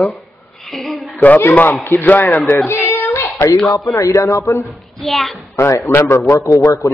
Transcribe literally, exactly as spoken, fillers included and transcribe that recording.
Go help your mom. Keep drying them, dude. Do it. Are you helping? Are you done helping? Yeah. All right, remember, work will work when